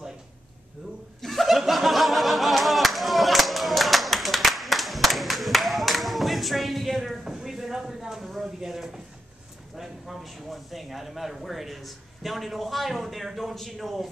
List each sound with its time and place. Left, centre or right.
1.2 s snicker: centre
7.2 s a sound: centre
9.8 s speech: centre